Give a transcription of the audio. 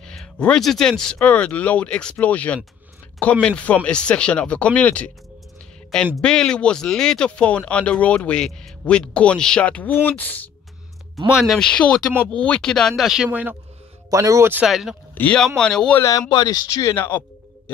Residents heard loud explosion coming from a section of the community, and Bailey was later found on the roadway with gunshot wounds. Man, them shoot him up wicked and dash him, you know, on the roadside, you know. Yeah, man, the whole of him body strainer up.